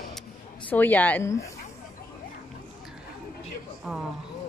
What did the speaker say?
So, yan. Oh.